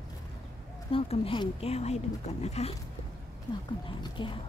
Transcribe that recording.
รอบกำแพงแก้วให้ดูก่อนนะคะ รอบกำแพงแก้ว